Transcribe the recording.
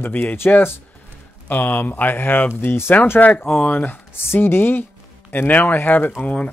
The VHS. I have the soundtrack on CD, and now I have it on